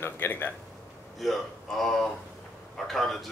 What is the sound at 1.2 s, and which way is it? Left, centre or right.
Speech, centre.